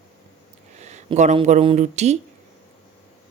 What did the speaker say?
গরম গরম রুটি।